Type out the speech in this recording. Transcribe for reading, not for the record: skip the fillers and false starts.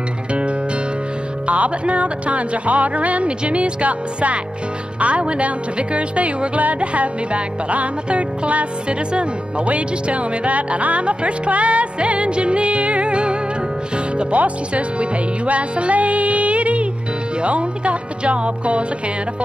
Ah, but now that times are harder and me Jimmy's got the sack. I went down to Vickers, they were glad to have me back. But I'm a third-class citizen, my wages tell me that, and I'm a first-class engineer. The boss, he says, we pay you as a lady. You only got the job 'cause I can't afford.